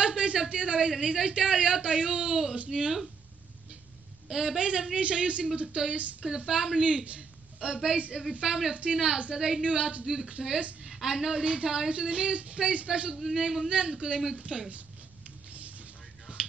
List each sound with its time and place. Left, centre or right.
0.0 s a sound: right
1.0 s speech: right
4.3 s a woman's voice: centre
13.2 s speech: centre
13.7 s speech: right